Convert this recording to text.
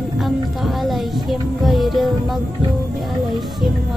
An'amta 'alaihim ghairil maghdubi 'alaihim.